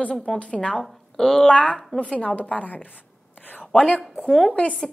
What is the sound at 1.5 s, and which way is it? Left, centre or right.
A woman's voice, left.